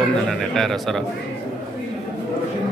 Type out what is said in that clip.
ننے خیر سره.